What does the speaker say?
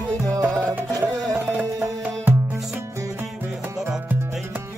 Deg-s wul-iw i hedreɣ, ayen i